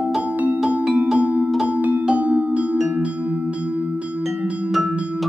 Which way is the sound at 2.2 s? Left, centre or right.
Right.